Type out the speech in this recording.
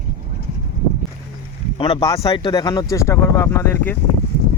আমরা বা সাইডটা দেখানোর চেষ্টা করবো আপনাদেরকে।